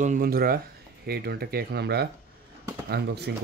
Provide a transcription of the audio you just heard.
বন্ধুরা, এই ড্রোনটাকে এখন আমরা আনবক্সিং।